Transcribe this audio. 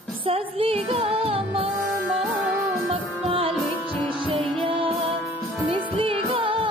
सजली ग मऊ मऊ मखमालीची शय्या, निजली ग.